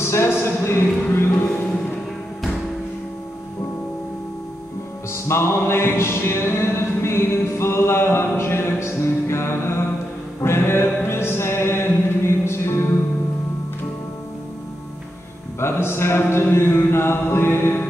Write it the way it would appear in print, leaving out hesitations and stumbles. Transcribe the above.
Excessively crude. A small nation of meaningful objects, and they've gotta represent me too. By this afternoon I'll live.